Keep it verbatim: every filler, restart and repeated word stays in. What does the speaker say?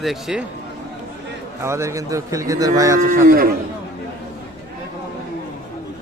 দেখছি আমাদের কিন্তু খিলক্ষেতের ভাই আছে সাথে।